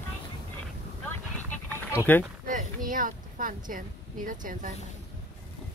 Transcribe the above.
오케이? 对，你要放钱，你的钱在哪里？